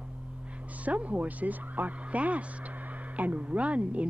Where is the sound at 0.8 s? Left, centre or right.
Right.